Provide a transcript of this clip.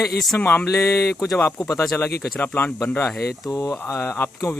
इस मामले को जब आपको पता चला कि कचरा प्लांट बन रहा है तो आप क्यों?